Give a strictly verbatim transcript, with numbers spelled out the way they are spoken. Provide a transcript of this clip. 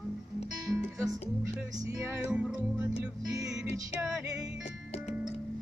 Не заслушаюсь я и умру от любви и печали.